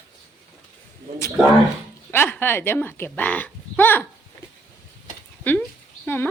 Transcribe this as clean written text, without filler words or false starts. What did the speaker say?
આહા, જમા કે બા. હા, હમ.